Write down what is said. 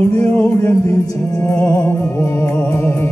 留恋的张望。